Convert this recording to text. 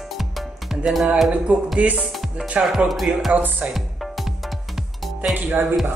And then I will cook this, the charcoal grill outside. Thank you, I'll be back.